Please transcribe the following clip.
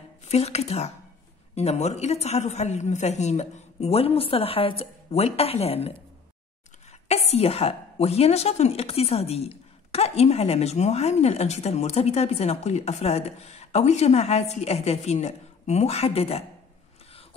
في القطاع. نمر إلى التعرف على المفاهيم والمصطلحات والأعلام. السياحة وهي نشاط اقتصادي قائم على مجموعة من الأنشطة المرتبطة بتنقل الأفراد أو الجماعات لأهداف محددة.